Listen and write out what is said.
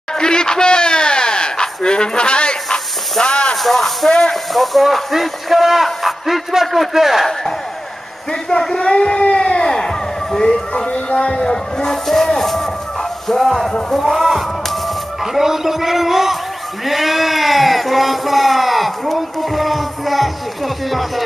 クリップ、うまい。さあ、そしてここはスイッチからスイッチバックを打って、スイッチバックナイン、スイッチ B9 を決めて、さあここはフロントからのイエートランスファー、フロントトランスがシフトしていました。